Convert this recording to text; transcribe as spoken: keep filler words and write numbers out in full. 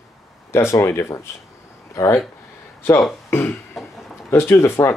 That's the only difference. All right, so let's do the front.